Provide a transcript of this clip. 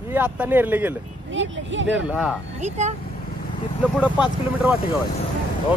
ही आता नेरले गेलं, नेरलं. हा, तिथनं पुढं 5 किलोमीटर वाटेगाव आहे.